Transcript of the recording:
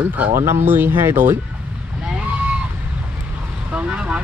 Thọ 52 tuổi.